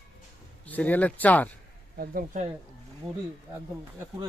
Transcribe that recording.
সিরিয়ালের 4। একদম বডি একদম।